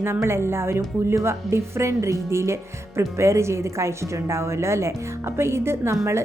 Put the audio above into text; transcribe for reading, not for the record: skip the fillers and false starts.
നമ്മളെല്ലാവരും ഉലുവ ഡിഫറെൻറ്റ് രീതിയിൽ പ്രിപ്പയർ ചെയ്ത് കഴിച്ചിട്ടുണ്ടാവുമല്ലോ അല്ലേ? അപ്പോൾ ഇത് നമ്മൾ